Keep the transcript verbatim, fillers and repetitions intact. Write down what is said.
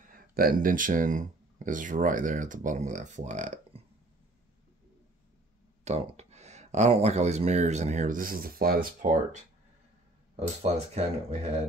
That indentation is right there at the bottom of that flat. Don't. I don't like all these mirrors in here, but this is the flattest part of the flattest cabinet we had.